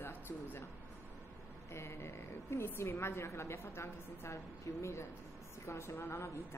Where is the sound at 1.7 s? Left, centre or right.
Left.